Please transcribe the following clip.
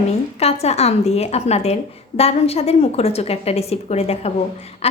আমি কাঁচা আম দিয়ে আপনাদের দারুণ স্বাদের মুখরোচক একটা রেসিপি করে দেখাবো।